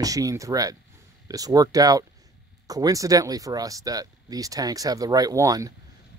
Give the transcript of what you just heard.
Machine thread. This worked out coincidentally for us that these tanks have the right one.